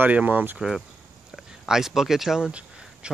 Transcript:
Out of your mom's crib. Ice bucket challenge?